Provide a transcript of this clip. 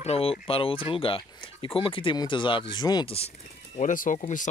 para outro lugar. E como aqui tem muitas aves juntas, olha só como está.